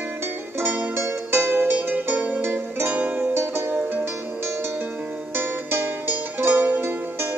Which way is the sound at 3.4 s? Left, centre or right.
Right.